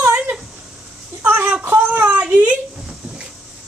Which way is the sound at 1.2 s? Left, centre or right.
Right.